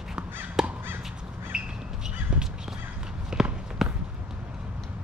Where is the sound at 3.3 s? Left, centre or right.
Centre.